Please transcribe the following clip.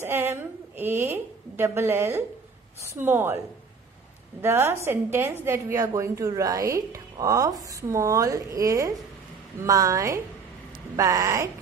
S-M-A-L-L, small. The sentence that we are going to write of small is my bag.